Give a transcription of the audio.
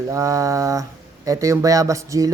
Ito yung bayabas Gilo.